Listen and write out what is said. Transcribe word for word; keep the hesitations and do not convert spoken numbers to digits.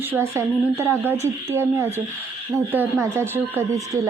विश्वास आहे, म्हणून तर अगं जितते आहे मी अजून, नाहीतर माझा जीव कधीच गेला.